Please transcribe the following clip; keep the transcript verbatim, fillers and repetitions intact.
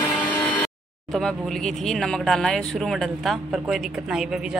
तो मैं भूल गई थी नमक डालना, ये शुरू में डलता, पर कोई दिक्कत नहीं, अभी।